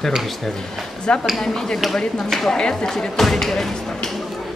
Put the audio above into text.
Terroristeria. Западная медиа говорит нам, что это территория террористов.